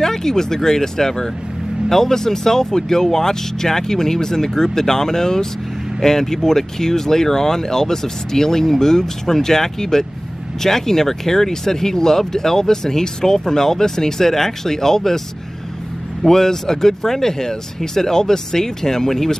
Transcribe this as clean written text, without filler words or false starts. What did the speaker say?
Jackie was the greatest ever. Elvis himself would go watch Jackie when he was in the group The Dominoes, and people would accuse later on Elvis of stealing moves from Jackie, but Jackie never cared. He said he loved Elvis and he stole from Elvis, and he said actually Elvis was a good friend of his. He said Elvis saved him when he was